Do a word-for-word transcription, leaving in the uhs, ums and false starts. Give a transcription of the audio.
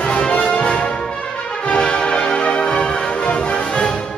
(no speech)